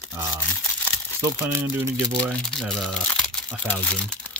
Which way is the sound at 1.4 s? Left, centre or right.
Centre.